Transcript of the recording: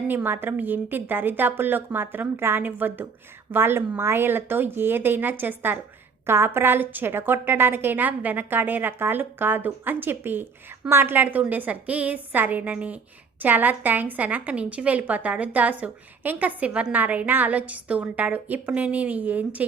మాత్రం ఇంటి దరిదాపుల్లోకి మాత్రం రానివ్వద్దు. వాళ్ళు మాయలతో ఏదైనా చేస్తారు, కాపురాలు చెడగొట్టడానికైనా వెనకాడే రకాలు కాదు అని చెప్పి మాట్లాడుతూ ఉండేసరికి సరేనని చాలా thanks అని అక్కడి నుంచి వెళ్ళిపోతాడు దాసు. ఇంకా శివనారాయణ ఆలోచిస్తూ ఉంటాడు, ఇప్పుడు నేను ఏం